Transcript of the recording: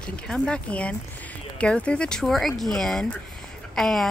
Can come back in, go through the tour again, and